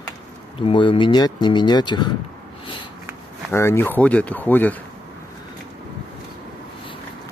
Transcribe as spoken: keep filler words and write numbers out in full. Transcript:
Думаю, менять, не менять их. А они ходят и ходят.